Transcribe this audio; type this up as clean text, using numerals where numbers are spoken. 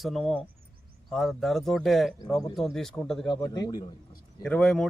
ఇస్తున్నామో ఆ ధరతోటే ప్రభుత్వం తీసుకుంటుంది కాబట్టి 23.